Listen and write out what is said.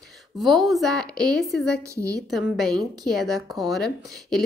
Vou usar esses aqui também, que é da Cora.